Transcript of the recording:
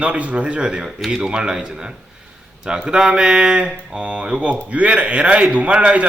Inherit으로 해줘야 돼요. A normalize는. 자, 그 다음에 요거 UL LI normalize.